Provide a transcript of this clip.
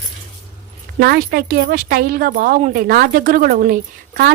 Non stick ఏమో స్టైల్గా బాగుంటాయి, నా దగ్గర కూడా ఉన్నాయి. కానీ.